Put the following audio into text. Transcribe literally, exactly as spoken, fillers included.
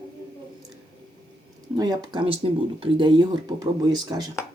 Ну, я поки місь не буду. Прийде Ігор, попробує, скаже.